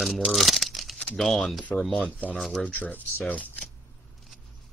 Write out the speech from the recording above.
Then we're gone for a month on our road trip. So.